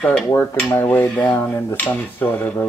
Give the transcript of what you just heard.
Start working my way down into some sort of a